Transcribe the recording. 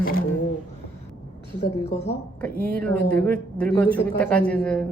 거고 둘 다 늙어서 그러니까 이 일로 늙어 늙을 죽을 때까지는.